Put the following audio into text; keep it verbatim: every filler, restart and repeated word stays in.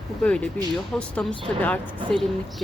Bu böyle büyüyor. Hostamız tabii artık serinlik.